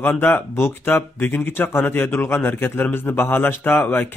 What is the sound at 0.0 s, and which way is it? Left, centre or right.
Speech, left.